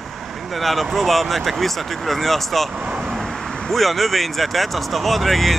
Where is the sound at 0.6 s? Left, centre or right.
Centre.